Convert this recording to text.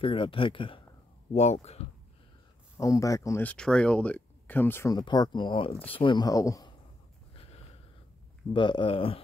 Figured I'd take a walk on back on this trail that comes from the parking lot of the Swimhole. But